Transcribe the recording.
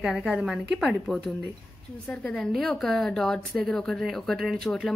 కనుక అది మనకి పడిపోతుంది. చూసారు కదండి, ఒక డాట్స్ దగ్గర ఒకటి రెండు చోట్ల.